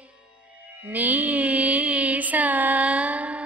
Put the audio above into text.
नी सा।